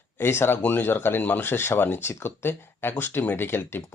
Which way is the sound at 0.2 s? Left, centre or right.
Left.